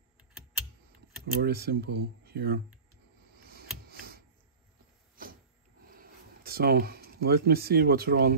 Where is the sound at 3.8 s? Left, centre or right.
Right.